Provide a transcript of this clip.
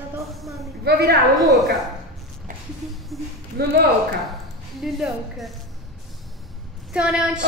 Vou virar, Luluca. Luluca. Luluca. Tonante.